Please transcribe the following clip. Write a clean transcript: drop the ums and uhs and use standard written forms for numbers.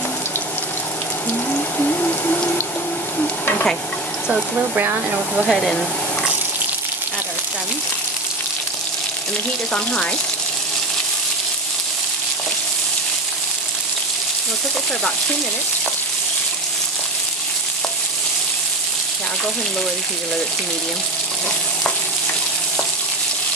Okay, so it's a little brown, and we'll go ahead and add our stems. And the heat is on high. We'll cook it for about 2 minutes. Yeah, I'll go ahead and lower the heat a little bit to medium.